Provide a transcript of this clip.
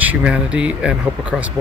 Humanity and Hope Across Borders.